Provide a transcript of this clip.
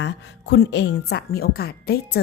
คุณเองจะมีโอกาสได้เจอ